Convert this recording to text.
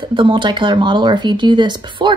The multicolor model, or if you do this before